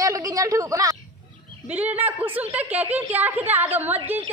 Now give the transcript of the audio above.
ᱧᱮᱞ ᱨᱮᱜᱮ ᱧᱮᱞ ᱴᱷᱤᱠᱚᱜ ᱠᱟᱱᱟ᱾ ᱵᱤᱞᱤ ᱨᱮᱱᱟᱜ ᱠᱩᱥᱩᱢ ᱛᱮ ᱠᱮᱠ ᱤᱧ ᱛᱮᱭᱟᱨ ᱠᱮᱫᱟ, ᱟᱫᱚ ᱢᱚᱡᱽ ᱜᱤᱧ।